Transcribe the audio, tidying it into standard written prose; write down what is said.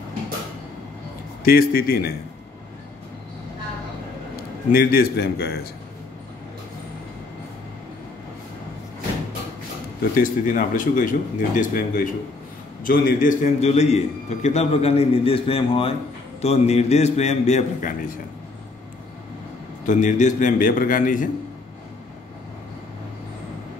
તે સ્થિતિને નિર્દેશ ફ્રેમ કહે છે. તો તે સ્થિતિને આપણે શું કહીશું? નિર્દેશ ફ્રેમ કહીશું. જો નિર્દેશ ફ્રેમ જો લઈએ તો કેટલા પ્રકારની નિર્દેશ ફ્રેમ હોય? તો નિર્દેશ ફ્રેમ બે પ્રકારની છે. તો નિર્દેશ ફ્રેમ બે પ્રકારની છે.